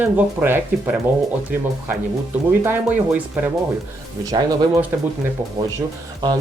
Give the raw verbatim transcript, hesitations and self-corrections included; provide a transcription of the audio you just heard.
Двох проєктів перемогу отримав Ханівуд, тому вітаємо його із перемогою. Звичайно, ви можете бути не погоджу.